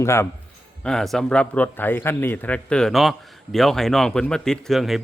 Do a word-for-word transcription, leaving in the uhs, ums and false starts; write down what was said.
ครับอ่าสำหรับรถไถคันนี้แทรกเตอร์เนาะเดี๋ยวให้น้องเพิ่นมาติดเครื่องให้